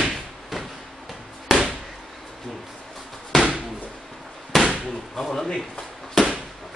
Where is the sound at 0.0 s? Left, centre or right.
Centre.